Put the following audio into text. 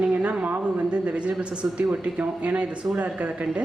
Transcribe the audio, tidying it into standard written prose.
மாவு வந்து இந்த வெஜிடபிள்ஸை சுற்றி ஒட்டிக்கும். ஏன்னா இது சூடாக இருக்கிறத கண்டு.